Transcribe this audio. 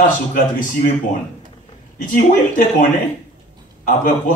Socrate resi reponn. Li di, wi, m te konnen. Aprè.